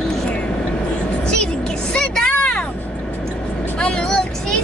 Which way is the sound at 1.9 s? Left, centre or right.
Centre.